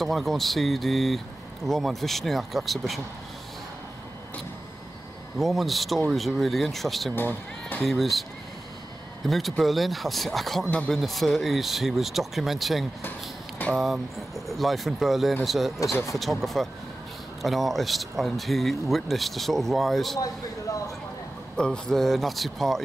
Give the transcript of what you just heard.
I want to go and see the Roman Vishniac exhibition. Roman's story is a really interesting one. He moved to Berlin. I can't remember, in the 30s. He was documenting life in Berlin as a photographer, an artist, and he witnessed the sort of rise of the Nazi Party.